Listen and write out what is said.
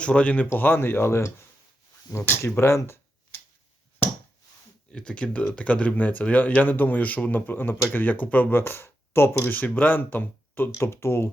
Вроді непоганий, але ну, такий бренд. І така дрібниця. Я не думаю, що, наприклад, я купив би топовіший бренд, там Toptul.